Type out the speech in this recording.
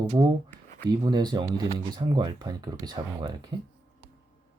거고 미분해서 0이 되는 게 3과 알파니까 이렇게 잡은 거야, 이렇게.